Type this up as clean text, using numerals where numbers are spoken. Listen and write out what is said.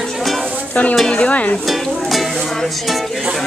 Tony, what are you doing?